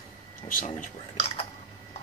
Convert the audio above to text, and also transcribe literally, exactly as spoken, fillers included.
Or sandwich bread.